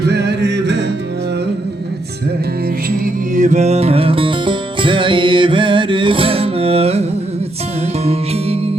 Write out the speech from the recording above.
Berbena, teyjî bena, tey berbena, teyjî.